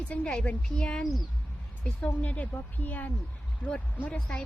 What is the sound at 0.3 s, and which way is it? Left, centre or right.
Speech, centre.